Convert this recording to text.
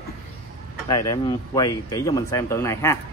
Đây để em quay kỹ cho mình xem tượng này ha.